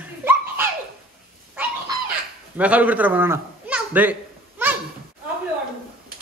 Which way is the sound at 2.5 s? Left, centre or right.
Centre.